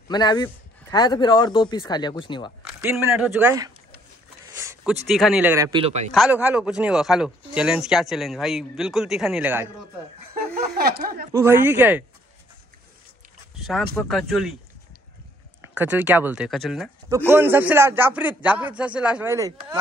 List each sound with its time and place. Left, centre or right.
0.1 s speech: centre
2.8 s a man's voice: centre
4.5 s a sound: centre
5.0 s a man's voice: centre; by 6.1 s right
6.1 s speech: centre
10.3 s a sound: right
11.3 s a man's voice: centre
13.6 s a sound: centre
13.9 s speech: centre
15.7 s a man's voice: centre